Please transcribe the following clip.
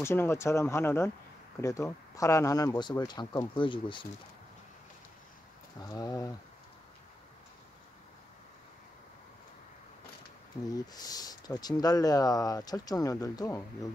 보시는 것처럼 하늘은 그래도 파란 하늘 모습을 잠깐 보여주고 있습니다. 저 진달래와 철쭉류들도